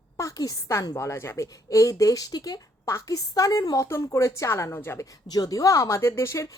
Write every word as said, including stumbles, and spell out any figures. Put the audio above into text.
পাকিস্তান বলা যাবে। এই দেশটিকে পাকিস্তানের মতন করে চালানো যাবে। যদিও আমাদের দেশের।